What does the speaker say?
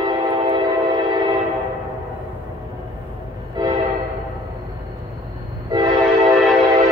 (no speech)